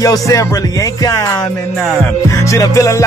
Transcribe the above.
Yourself really ain't coming. Shit, I'm feeling like.